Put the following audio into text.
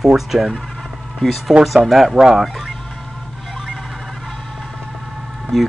Fourth gen. Use force on that rock. You